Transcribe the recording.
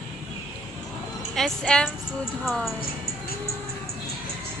SM Food Hall.